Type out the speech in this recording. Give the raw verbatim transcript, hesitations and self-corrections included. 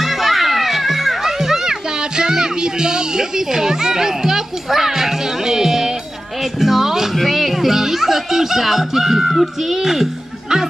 Скачаме високо, високо, високо скачаме. Едно, две, три, като жабче ти скочи. А